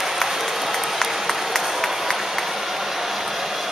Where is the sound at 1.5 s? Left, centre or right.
Centre.